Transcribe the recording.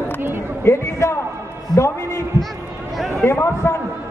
Eliza, Dominic, Emerson.